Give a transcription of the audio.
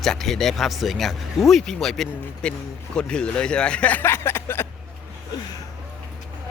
จัดให้ได้ภาพสวยงาม อุ้ยพี่หมวยเป็นคนถือเลยใช่ไหม